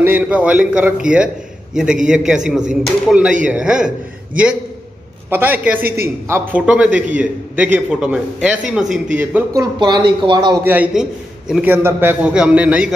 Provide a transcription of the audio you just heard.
हमने इन पे ऑयलिंग कर रखी है। ये देखिए ये कैसी मशीन बिल्कुल नई है, हैं? ये पता है कैसी थी, आप फोटो में देखिए, देखिए फोटो में ऐसी मशीन थी ये, बिल्कुल पुरानी कबाड़ा होके आई थी, इनके अंदर पैक होके हमने नई।